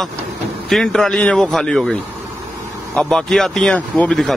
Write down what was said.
3 ट्रालियां जो वो खाली हो गई, अब बाकी आती हैं वो भी दिखा।